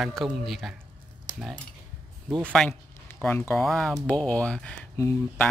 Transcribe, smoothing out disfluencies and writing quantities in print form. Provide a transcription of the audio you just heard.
Công gì cả. Đấy. Đũa phanh còn có bộ.